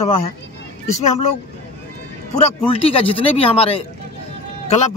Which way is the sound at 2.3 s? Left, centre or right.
Centre.